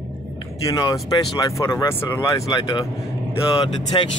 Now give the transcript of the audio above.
You know, especially like for the rest of the lights, like the detection.